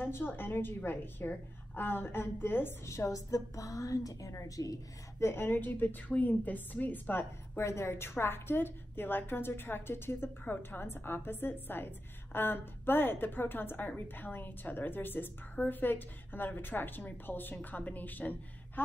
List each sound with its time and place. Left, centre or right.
0.0 s a woman's voice: left
5.2 s a woman's voice: left